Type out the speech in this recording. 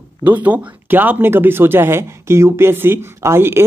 दोस्तों, क्या आपने कभी सोचा है कि यूपीएससी IAS